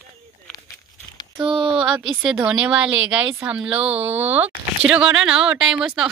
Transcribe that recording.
तो अब इसे धोने वाले गाइस हम लोग। छिटो गर न हौ, टाइम वेस्ट।